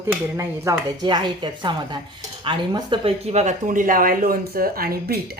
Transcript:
कोथिंबीर नाही, जाऊ द्या, जे आहे त्यात समाधान. आणि मस्तपैकी बघा तोंडी लावाय लोणचं आणि बीट.